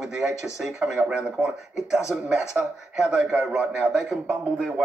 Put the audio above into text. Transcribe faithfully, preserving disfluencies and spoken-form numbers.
With the H S C coming up round the corner, it doesn't matter how they go right now. They can bumble their way.